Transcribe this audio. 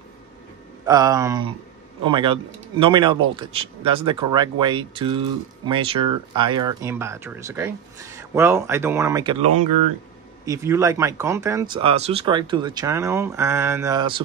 Oh my God, nominal voltage. That's the correct way to measure IR in batteries, okay? Well, I don't want to make it longer. If you like my content, subscribe to the channel and